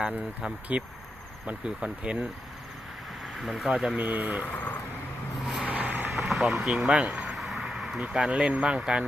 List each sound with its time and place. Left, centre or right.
0.2 s speech: centre
3.3 s speech: centre
3.9 s speech: right
4.4 s speech: left
5.6 s vehicle: right
6.1 s speech: centre